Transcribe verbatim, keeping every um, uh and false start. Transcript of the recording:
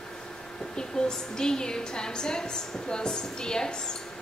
Equals du times x plus dx.